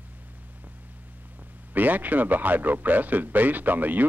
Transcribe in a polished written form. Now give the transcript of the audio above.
The action of the hydropress is based on the